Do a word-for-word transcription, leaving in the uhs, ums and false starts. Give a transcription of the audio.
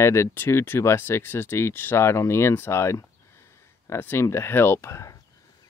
Added two two by sixes to each side on the inside. That seemed to help.